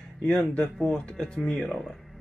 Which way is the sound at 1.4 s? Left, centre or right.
Centre.